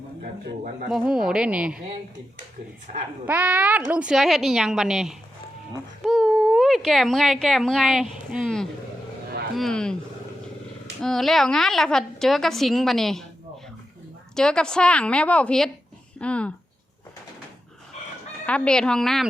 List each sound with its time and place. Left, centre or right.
0.4 s speech: right
0.9 s a woman's voice: centre
2.9 s speech: right
3.2 s a woman's voice: centre
11.0 s a woman's voice: centre
14.3 s a woman's voice: centre
18.4 s a woman's voice: centre